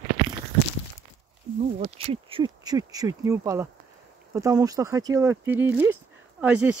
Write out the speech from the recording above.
Ну вот, чуть-чуть, чуть-чуть не упала. Потому что хотела перелезть, а здесь.